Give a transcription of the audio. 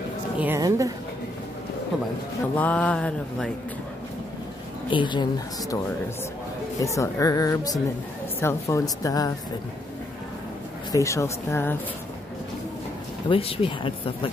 And hold on, a lot of like Asian stores. They sell herbs and then cell phone stuff and facial stuff. I wish we had stuff like